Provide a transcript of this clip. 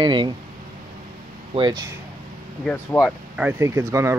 Raining, which, guess what? I think it's gonna